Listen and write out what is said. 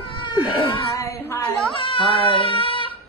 Hi. Hi.